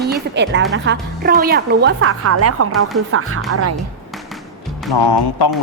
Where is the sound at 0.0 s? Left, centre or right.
Centre.